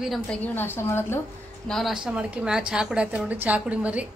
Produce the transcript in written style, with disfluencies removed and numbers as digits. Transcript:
ನಮ್ಮ ತಂಗಿನೂ ನಾಷ್ಟ ಮಾಡಿದ್ಲು. ನಾವು ನಾಷ್ಟ ಮಾಡಕ್ಕೆ ಮ್ಯಾ ಚಹಾ ಕುಡಿಯತ್ತೇವೆ ನೋಡಿ, ಚಹಾ ಕುಡಿ ಬರ್ರಿ.